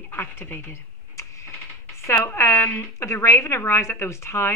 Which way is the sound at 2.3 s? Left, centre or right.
Left.